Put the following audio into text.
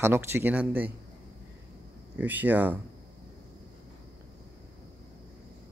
반억지긴 한데. 요시야.